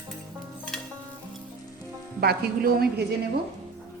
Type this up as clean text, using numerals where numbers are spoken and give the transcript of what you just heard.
বাকিগুলো আমি ভেজে নেব।